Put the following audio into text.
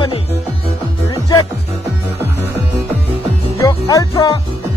Reject your ultra.